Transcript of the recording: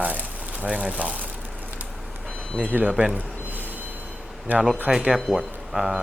แล้วยังไงต่อ นี่ที่เหลือเป็น ยาลดไข้แก้ปวด